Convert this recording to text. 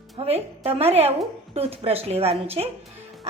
હવે તમારે આવું ટૂથબ્રશ લેવાનું છે.